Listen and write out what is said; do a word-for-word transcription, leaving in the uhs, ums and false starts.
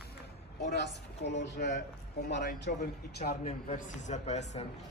Oraz w kolorze pomarańczowym i czarnym w wersji z E P S-em.